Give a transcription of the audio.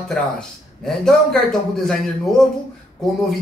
Atrás, né? Então é um cartão com designer novo, com novidades.